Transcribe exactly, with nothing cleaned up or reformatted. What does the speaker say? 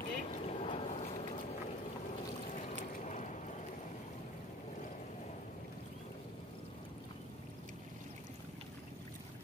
Iki.